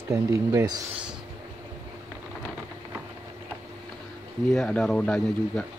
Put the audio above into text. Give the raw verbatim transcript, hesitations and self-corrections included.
Standing base. Iya, ada rodanya juga.